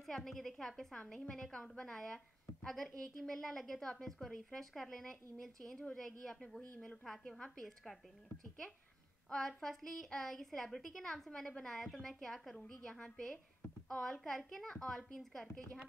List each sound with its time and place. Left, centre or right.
0.0 s a woman's voice: centre
7.6 s a woman's voice: centre
9.3 s a woman's voice: centre